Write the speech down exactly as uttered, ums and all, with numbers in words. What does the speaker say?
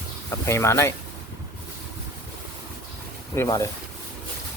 အဖိမ်မာနိုင်ဒီမှာလေ။